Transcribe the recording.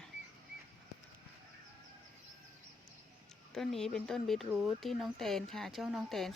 ต้นนี้เป็นต้นบีทรูทที่น้องแตนค่ะ ช่องน้องแตน